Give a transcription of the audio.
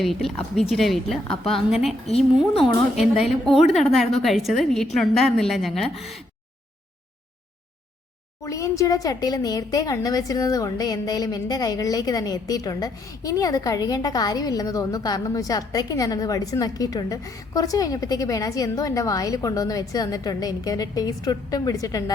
വീട്ടിൽ, അപ്പോൾ വിജിയുടെ വീട്ടിൽ. അപ്പോൾ അങ്ങനെ ഈ 3 ഓണവും എന്തായാലും ഓടി നടന്നായിരുന്നു കഴിച്ചത്. വീട്ടിലുണ്ടായിരുന്നില്ല ഞങ്ങൾ. പുളിയിഞ്ചിയുടെ ചട്ടിയിൽ നേരത്തെ കണ്ണു വെച്ചിരുന്നത് കൊണ്ട് എന്തായാലും എന്റെ കൈകളിലേക്ക് തന്നെ എത്തിയിട്ടുണ്ട്. ഇനി അത് കഴുകേണ്ട കാര്യമില്ലെന്ന് തോന്നുന്നു. കാരണം എന്ന് വെച്ചാൽ അത്രയ്ക്ക് ഞാനത് വടിച്ച് നക്കിയിട്ടുണ്ട്. കുറച്ച് കഴിഞ്ഞപ്പോഴത്തേക്ക് ബേണാച്ചി എന്തോ എന്റെ വായിൽ കൊണ്ടുവന്ന് വെച്ച് തന്നിട്ടുണ്ട്. എനിക്കതിന്റെ ടേസ്റ്റ് ഒട്ടും പിടിച്ചിട്ടുണ്ട്.